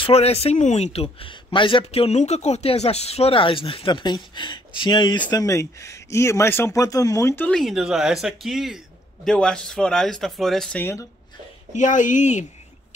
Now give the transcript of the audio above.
Florescem muito, mas é porque eu nunca cortei as hastes florais, né? Também tinha isso também. Mas são plantas muito lindas, ó. Essa aqui deu hastes florais, está florescendo. E aí,